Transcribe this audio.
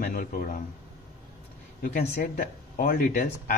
Manual program. You can set the all details.